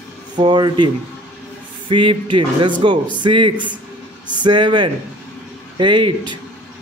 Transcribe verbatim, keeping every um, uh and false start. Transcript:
fourteen, fifteen, let's go, six, seven, eight.